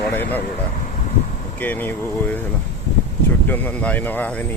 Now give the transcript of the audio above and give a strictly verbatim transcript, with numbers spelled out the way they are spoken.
ఎవడైనా కూడా. ఓకే, నీవు ఇలా చుట్టూ ఉందని తాగినావా, అది నీ.